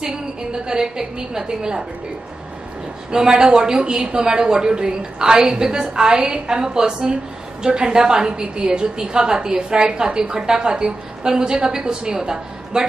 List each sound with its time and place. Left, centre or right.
0.0 s a woman's voice: centre
3.1 s a woman's voice: centre